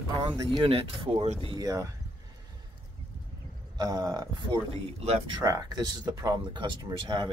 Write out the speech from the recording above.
On the unit for the left track. This is the problem the customer's having.